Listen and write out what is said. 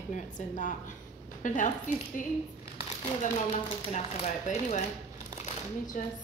Ignorance and not pronounce these things because I know I'm not going to pronounce it right. But anyway, let me just.